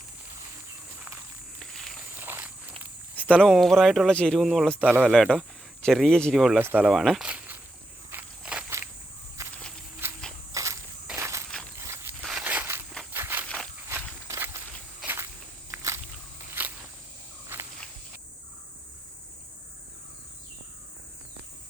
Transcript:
സ്ഥലം ഓവറായിട്ടുള്ള ചെരിവൊന്നുമുള്ള സ്ഥലമല്ല കേട്ടോ, ചെറിയ ചെരിവുള്ള സ്ഥലമാണ്.